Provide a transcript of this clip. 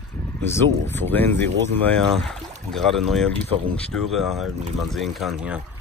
So, Forellensee Rosenweiher, gerade neue Lieferung Störe erhalten, wie man sehen kann hier.